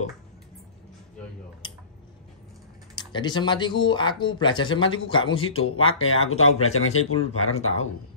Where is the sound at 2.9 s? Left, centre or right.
Centre.